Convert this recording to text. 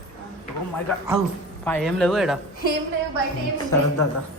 Oh my God, అవు ఏం లేవు ఈడ. ఏం లేవు బయట, ఏం సరే దాదా.